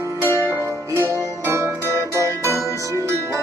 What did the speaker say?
Йому не байдужі.